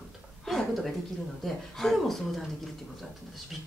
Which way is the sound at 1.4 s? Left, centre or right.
Centre.